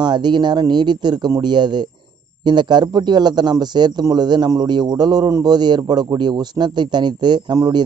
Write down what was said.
அதிக நேரம் நீடித்து இருக்க முடியாது. இந்த கருப்பட்டி வெல்லத்தை நம்ம சேர்த்தும் பொழுது நம்மளுடைய உடலுறவின் போது ஏற்படக்கூடிய உஷ்ணத்தை தணித்து நம்மளுடைய